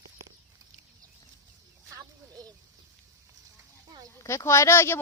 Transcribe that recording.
ค่อยๆ เด้อ อย่า